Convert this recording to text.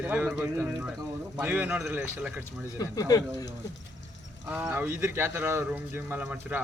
ಇಲ್ಲಿವರೆಗೂ ನೀವೇ ನೋಡಿದ್ರಲ್ಲ ಎಷ್ಟೆಲ್ಲ ಖರ್ಚು ಮಾಡಿದ್ದೀರಿ ಅಂತ. ಹೌದು ಹೌದು ಹೌದು. ನಾವು ಇದ್ರಕ್ಕೆ ಯಾವ ಥರ ರೂಮ್ ಗೀಮ್ ಎಲ್ಲ ಮಾಡ್ತೀರಾ.